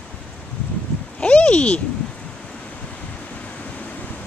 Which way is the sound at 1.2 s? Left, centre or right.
Left.